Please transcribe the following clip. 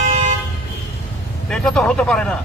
এটা তো হতে পারে না।